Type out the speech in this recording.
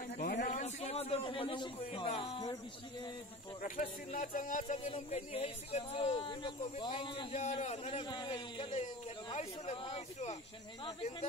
Rathlasinna changa changin om keini hei sika chu, hiva COVID-19 jara, nara mi hei kale, khen mai su le mai su.